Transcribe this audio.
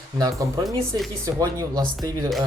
На компроміси, які сьогодні властиві.